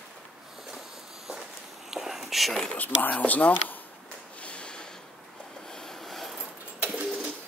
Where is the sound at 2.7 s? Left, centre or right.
Left.